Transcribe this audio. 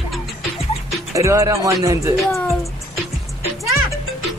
र मन जान्छ।